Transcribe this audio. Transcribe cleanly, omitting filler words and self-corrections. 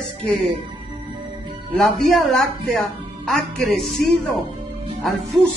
Que la Vía Láctea ha crecido al.